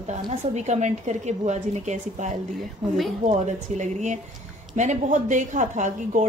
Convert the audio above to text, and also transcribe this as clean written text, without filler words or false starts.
बताना सभी कमेंट करके बुआ जी ने कैसी पायल दी है। मुझे तो बहुत अच्छी लग रही है। मैंने बहुत देखा था कि।